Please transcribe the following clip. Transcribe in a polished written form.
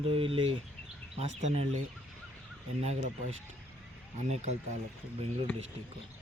ಇಲ್ಲಿ Mastanahalli, Hennagara first, Anekal taluk, Bengaluru district.